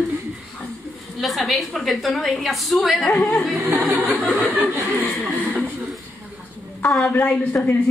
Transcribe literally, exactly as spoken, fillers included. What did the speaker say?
Lo sabéis porque el tono de Iria sube de repente. Habrá ilustraciones.